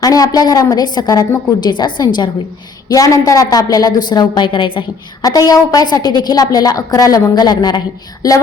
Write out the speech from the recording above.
आणि आपल्या घरामध्ये सकारात्मक ऊर्जेचा संचार होईल. यानंतर आता आपल्याला दुसरा उपाय करायचा आहे. आता या उपायासाठी देखील आपल्याला 11 लवंग लागणार आहे.